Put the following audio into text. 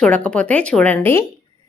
చూడకపోతే చూడండి.